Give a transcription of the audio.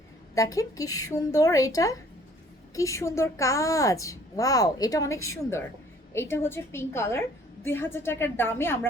দেখেন কি সুন্দর এটা, কি সুন্দর কাজ, ওয়াও, এটা অনেক সুন্দর। এইটা হচ্ছে পিঙ্ক কালার, 2000 টাকার দামে আমরা।